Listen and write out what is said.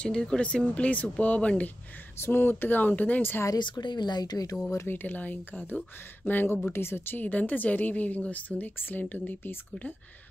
ఇది కూడా simply superb అండి, స్మూత్గా ఉంటుంది. అండ్ శారీస్ కూడా ఇవి light weight, over weight ఎలా ఏం కాదు. మ్యాంగో బుటీస్ వచ్చి ఇదంతా జరీ వీవింగ్ వస్తుంది. ఎక్సలెంట్ ఉంది పీస్ కూడా.